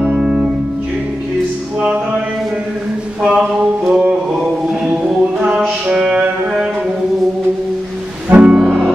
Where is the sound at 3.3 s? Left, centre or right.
Centre.